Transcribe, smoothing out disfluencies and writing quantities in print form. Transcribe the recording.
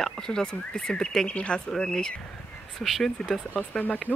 Ob du da so ein bisschen Bedenken hast oder nicht. So schön sieht das aus bei Magno.